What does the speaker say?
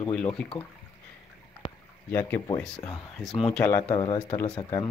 Algo ilógico, ya que pues es mucha lata, ¿verdad? Estarla sacando.